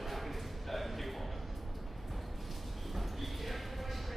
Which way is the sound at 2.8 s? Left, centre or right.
Centre.